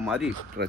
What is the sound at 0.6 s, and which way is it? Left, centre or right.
Speech, right.